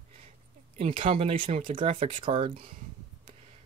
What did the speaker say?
In combination with the graphics card.